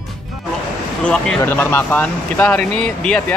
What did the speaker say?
Luwaknya. Udah tempat makan. Kita hari ini diet ya.